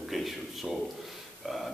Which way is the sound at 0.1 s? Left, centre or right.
Centre.